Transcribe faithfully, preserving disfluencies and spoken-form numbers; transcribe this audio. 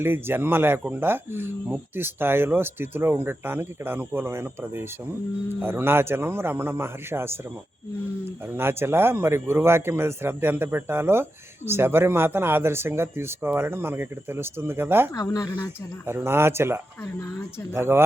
జన్మ లేకుండా ముక్తి స్థాయిలో స్థితిలో ఉండటానికి ఇక్కడ అనుకూలమైన ప్రదేశం అరుణాచలం రమణ మహర్షి ఆశ్రమం. అరుణాచల. మరి గురువాక్యం మీద శ్రద్ధ ఎంత పెట్టాలో శబరిమాతను ఆదర్శంగా తీసుకోవాలని మనకి ఇక్కడ తెలుస్తుంది కదా. అవును, అరుణాచల. అరుణాచల. అరుణాచల. భగవా.